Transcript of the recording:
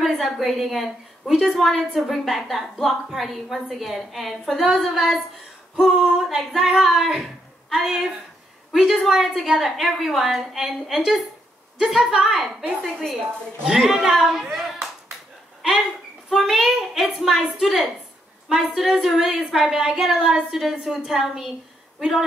Everybody's upgrading, and we just wanted to bring back that block party once again. And for those of us who, like Zaihar, Alif, we just wanted to gather everyone and just have fun, basically. Yeah. And for me, it's my students. My students who really inspire me. I get a lot of students who tell me, we don't